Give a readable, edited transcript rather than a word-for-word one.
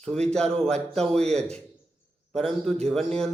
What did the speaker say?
સુવિચારો વાંચતા હોઈએ છીએ, પરંતુ જીવનની અંદર.